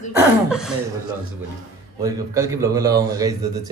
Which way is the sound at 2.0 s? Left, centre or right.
Centre.